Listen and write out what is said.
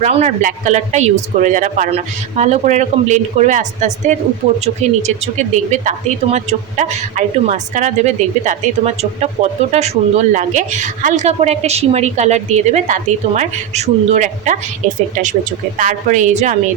Brown আর black কালারটা use করবে যারা পারো না। ভালো করে এরকম ব্লেন্ড করবে আস্তে আস্তে, উপর চোখে নিচের চোখে, দেখবে তাতেই তোমার চোখটা, আর একটু মাস্কারা দেবে, দেখবে তাতেই তোমার চোখটা কতটা সুন্দর লাগে। হালকা করে একটা শিমারি কালার দিয়ে দেবে, তাতেই তোমার সুন্দর একটা এফেক্ট আসবে চোখে। তারপরে এই যে আমি।